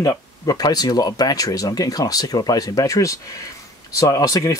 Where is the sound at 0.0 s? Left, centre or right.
Left.